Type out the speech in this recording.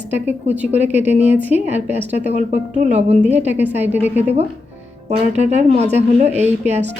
পেঁয়াজটাকে কুচি করে কেটে নিয়েছি, আর পেঁয়াজটাতে অল্প একটু লবণ দিয়ে এটাকে সাইডে রেখে দেবো। পরোটাটার মজা হলো এই পেঁয়াজটা।